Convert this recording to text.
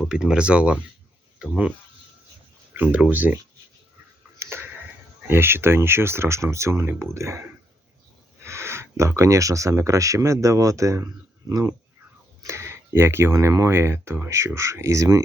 Попідмерзала. Тому, друзі, я вважаю, нічого страшного в цьому не буде. Да, звісно, саме краще мед давати. Ну, як його немає, то що ж,